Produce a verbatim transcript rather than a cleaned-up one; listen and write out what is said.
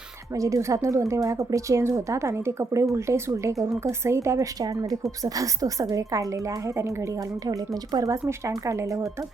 म्हणजे दिवसातनं दोन तीन वेळा कपडे चेंज होतात आणि ते कपडे उलटे सुलटे करून कसंही त्या स्टँडमध्ये खुपसत असतो. सगळे काढलेले आहेत आणि घडी घालून ठेवलेत. म्हणजे परवाच मी स्टँड काढलेलं होतं.